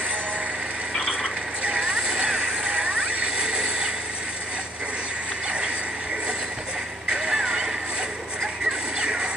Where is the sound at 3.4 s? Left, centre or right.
Right.